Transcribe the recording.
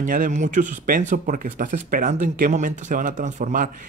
Añade mucho suspenso porque estás esperando en qué momento se van a transformar.